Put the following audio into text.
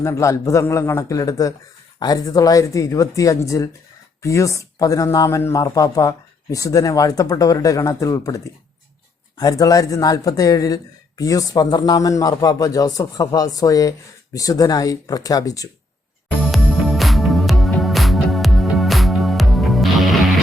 അത്ഭുതങ്ങളും കണക്കിലെടുത്ത് 1925 പിയൂസ് 11-ാമൻ മാർപ്പാപ്പ വിശുദ്ധനെ വാഴ്ത്തപ്പെട്ടവരുടെ ഗണത്തിൽ ഉൾപ്പെടുത്തി. 1947 പിയൂസ് 12-ാമൻ മാർപ്പാപ്പ ജോസഫ് ഹഫാസോയെ വിശുദ്ധനായി പ്രഖ്യാപിച്ചു.